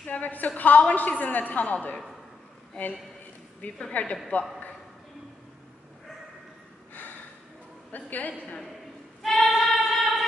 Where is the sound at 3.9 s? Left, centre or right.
Left.